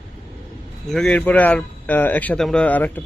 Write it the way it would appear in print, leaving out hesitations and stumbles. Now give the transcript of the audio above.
দর্শক, এরপরে আর একসাথে আমরা আর একটা।